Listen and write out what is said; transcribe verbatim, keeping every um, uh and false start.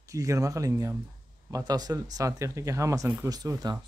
Ikki yuz yigirma qilingan bu. Batafsil santexnika hammasini ko'rsatib o'tamiz.